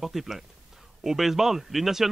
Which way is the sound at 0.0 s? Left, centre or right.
Centre.